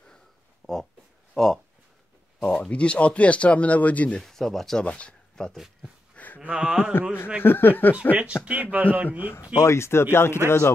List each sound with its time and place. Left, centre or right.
0.6 s speech: centre
1.3 s speech: centre; by 4.2 s left
4.2 s speech: centre
4.8 s speech: centre
6.1 s a sound: left
6.4 s speech: centre
7.4 s speech: left
8.1 s a man's voice: right
9.6 s speech: left